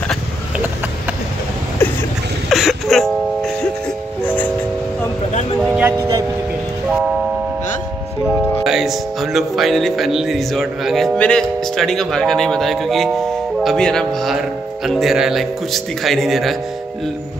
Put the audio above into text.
हम प्रधानमंत्री के हाथ की चाय पी चुके हैं। गाइस हम लोग फाइनली रिजॉर्ट में आ गए। मैंने स्टार्टिंग का बाहर का नहीं बताया क्योंकि अभी है ना बाहर अंधेरा है, लाइक कुछ दिखाई नहीं दे रहा है।